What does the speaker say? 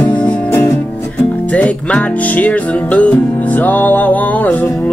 I take my cheers and booze, all I want is a